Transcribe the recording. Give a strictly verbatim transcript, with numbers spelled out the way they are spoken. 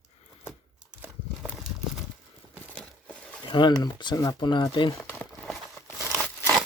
Yan, buksan na po natin.